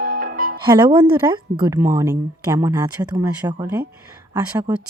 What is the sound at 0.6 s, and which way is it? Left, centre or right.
Speech, centre.